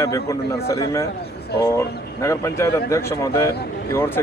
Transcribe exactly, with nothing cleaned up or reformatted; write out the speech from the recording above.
Baikunth nursery में और नगर पंचायत अध्यक्ष महोदय की ओर से।